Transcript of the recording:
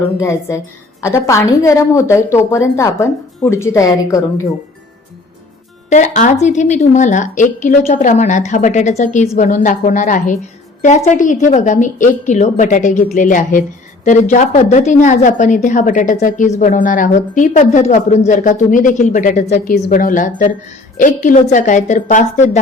घ्यायचं आहे. आता पाणी गरम होत आहे तोपर्यंत आपण पुढची तयारी करून घेऊ. तर आज इथे मी तुम्हाला 1 किलोच्या प्रमाणात हा बटाट्याचा किस बनवून दाखवणार आहे. त्यासाठी इथे बघा, मी 1 किलो बटाटे घेतलेले आहेत. तर ज्या पद्धतीने आज आपण इथे हा बटाट्याचा किस बनवणार आहोत, ती पद्धत वापरून जर का तुम्ही देखील बटाट्याचा किस बनवला तर 1 किलोचा काय तर 5 ते